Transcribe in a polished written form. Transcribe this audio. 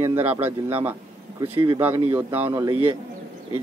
અંદર આપણા જિલ્લામાં કૃષિ વિભાગની યોજનાઓનો લઈએ. એ.